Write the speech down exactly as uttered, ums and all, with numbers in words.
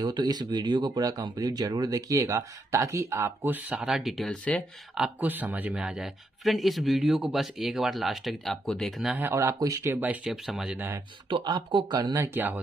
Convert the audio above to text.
हो तो इस वीडियो को पूरा कंप्लीट जरूर देखिएगा ताकि आपको सारा डिटेल से आपको समझ में आ जाए। फ्रेंड, इस वीडियो को बस एक बार लास्ट तक आपको देखना है और आपको step by step समझना है। तो आपको करना क्या होता।